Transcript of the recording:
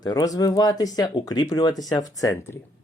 Розвиватися, укріплюватися в центрі.